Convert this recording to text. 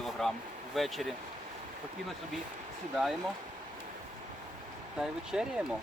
Кілограм ввечері. Спокійно собі сідаємо та й вечеряємо.